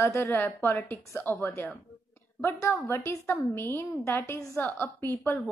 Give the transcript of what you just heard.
Other politics over there. But the what is the main, that is a people.